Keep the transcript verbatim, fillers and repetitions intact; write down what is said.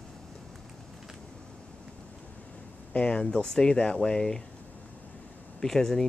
And they'll stay that way because any